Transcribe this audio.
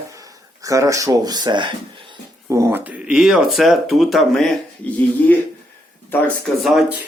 Хорошо все. От. І оце тут ми її, так сказати,